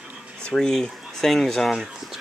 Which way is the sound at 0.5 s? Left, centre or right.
Centre.